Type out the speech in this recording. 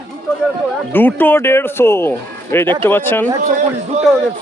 দুটো 150। এই দেখতে পাচ্ছেন। 120, দুটো।